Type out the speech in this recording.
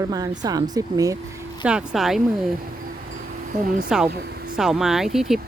ประมาณ 30 เมตร จากซ้ายมือ มุมเสาไม้ที่ทิพย์